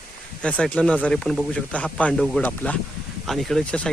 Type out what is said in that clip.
या साईडला नजारे पण बघू शकता. हा पांडवगड आपला आणि इकडच्या साईड.